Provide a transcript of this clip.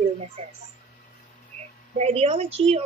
Illnesses. The ideology